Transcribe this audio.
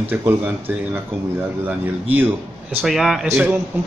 Colgante en la comunidad de Daniel Guido. Eso es un